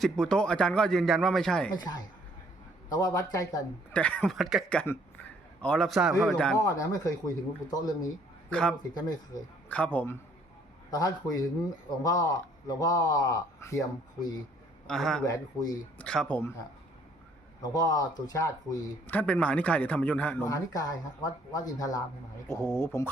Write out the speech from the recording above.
ศิษย์ปู่โต๊ะอาจารย์ก็ยืนยันว่าไม่ใช่ ไม่ใช่ แต่ว่าวัดใกล้กัน แต่วัดใกล้กัน อ๋อรับทราบครับอาจารย์ หลวงพ่อนะไม่เคยคุยถึงหลวงปู่โต๊ะเรื่องนี้ ครับ เรื่องลูกศิษย์ก็ไม่เคย ครับผม แต่ท่านคุยถึงหลวงพ่อเทียมคุย อ่าฮะ หลวงปู่แหวนคุย ครับผม หลวงพ่อสุชาติคุย ท่านเป็นมหานิกายหรือธรรมยุทธ์ฮะหลวง มหานิกายฮะวัดอินทรามมหานิกาย โอ้โหผม